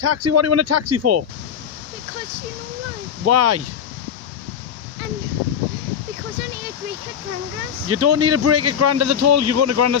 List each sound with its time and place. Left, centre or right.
0.0 s a man's voice: right
3.3 s a man's voice: right
7.9 s a man's voice: right